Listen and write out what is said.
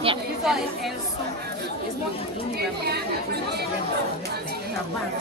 Yeah. It's not any.